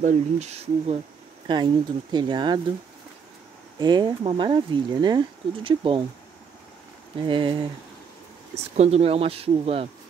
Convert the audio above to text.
Barulhinho de chuva caindo no telhado. É uma maravilha, né? Tudo de bom. Quando não é uma chuva.